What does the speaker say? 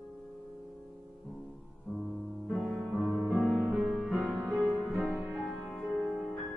(no speech)